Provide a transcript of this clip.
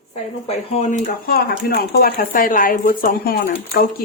ใส่ลงไปห่อหนึ่งกับพ่อค่ะพี่น้องเพราะว่าถ้าใส่หลายเบิดสองห่อน่ะเกากิ